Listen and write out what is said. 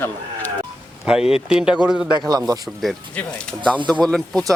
ভাই, এই তিনটা করে তো দেখালাম দর্শকদের। জি ভাই। দাম তো বললেন।